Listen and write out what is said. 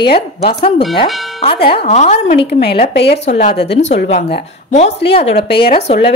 பெயர் வசம்புங்க. அதை 6 மணிக்கு மேல பெயர் சொல்லாததுன்னு சொல்லுவாங்க. மோஸ்ட்லி அதோட பெயரை சொல்லவே